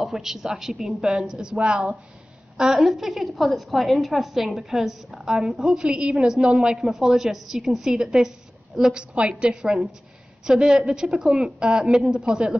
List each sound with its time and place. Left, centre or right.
0.0 s a woman's voice: centre